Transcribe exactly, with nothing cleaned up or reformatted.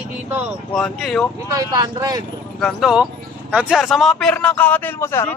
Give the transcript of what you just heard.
Dito. one K oh. Dito eight hundred. Ang ganda oh. At sir, sa mga pair ng kakatail mo, sir.